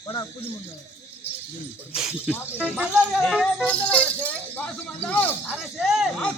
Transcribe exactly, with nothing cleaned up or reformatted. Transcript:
மல்லர்களே, அரசே. அரசே.